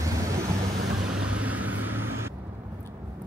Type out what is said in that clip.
(no speech)